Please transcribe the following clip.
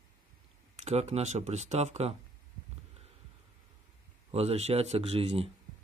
Как наша приставка возвращается к жизни.